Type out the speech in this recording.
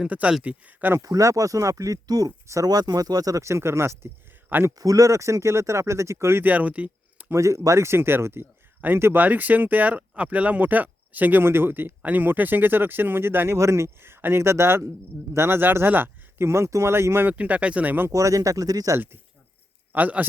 चालते, कारण फुलापासून आपली तूर सर्वात महत्त्वाचं रक्षण करणं असते. आणि फुलं रक्षण केलं तर आपल्याला त्याची कळी तयार होती, म्हणजे बारीक शेंग तयार होती आणि ते बारीक शेंग तयार आपल्याला मोठ्या शेंगेमध्ये होती. आणि मोठ्या शेंगेचं रक्षण म्हणजे दाणे भरणे. आणि एकदा दाणा जाड झाला की मग तुम्हाला इमामेक्टिन टाकायचं नाही, मग कोराजन टाकलं तरी चालते. अशा.